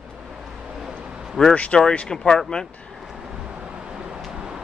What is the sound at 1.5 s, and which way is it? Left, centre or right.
Speech, left.